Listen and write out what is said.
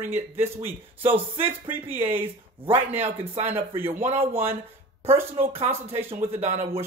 It this week. So 6 pre-PAs right now can sign up for your one-on-one personal consultation with Adana, where